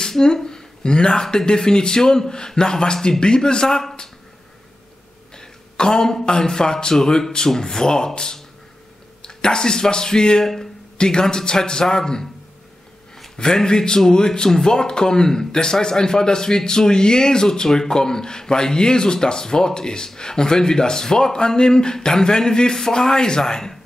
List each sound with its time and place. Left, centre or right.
0.0 s a sound: centre
1.2 s a man's voice: left
5.3 s a sound: left
6.3 s a man's voice: left
10.4 s speech: centre
11.0 s a man's voice: left
13.4 s a man's voice: left